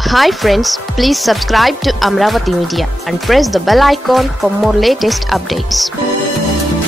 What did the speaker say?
Hi friends, please subscribe to Amravati Media and press the bell icon for more latest updates.